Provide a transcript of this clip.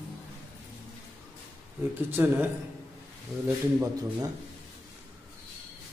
இது கிச்சனு, இது லெட்டின் பாத்ரூமு.